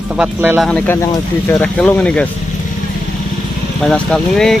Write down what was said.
Tempat pelelangan ikan yang di daerah Kelung ini guys. Banyak sekali ini.